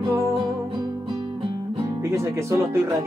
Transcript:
Fíjense que solo estoy rasgueando.